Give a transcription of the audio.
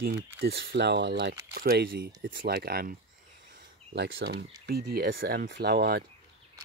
This flower like crazy. It's like I'm like some BDSM flower.